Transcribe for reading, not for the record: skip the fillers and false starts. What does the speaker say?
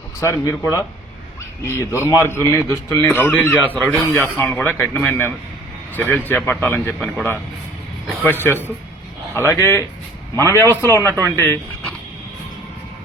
ఒకసారి మీరు కూడా ఈ దుర్మార్గుల్ని, దుష్టుల్ని, రౌడీలు చేస్తున్నామని కూడా కఠినమైన చర్యలు చేపట్టాలని చెప్పని కూడా రిక్వెస్ట్ చేస్తూ, అలాగే మన వ్యవస్థలో ఉన్నటువంటి